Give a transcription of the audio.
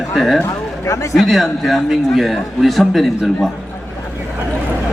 때 위대한 대한민국의 우리 선배님들과.